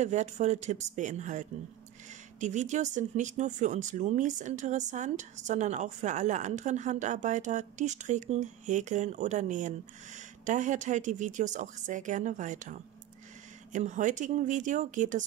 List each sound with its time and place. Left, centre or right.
0.0 s speech: right